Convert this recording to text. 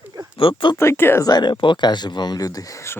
Ну то таке, зараз покажемо вам, люди. Що.